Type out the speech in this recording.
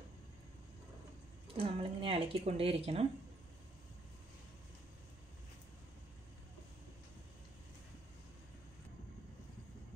ഇത് നമ്മളിങ്ങനെ ഇളക്കിക്കൊണ്ടേയിരിക്കണം.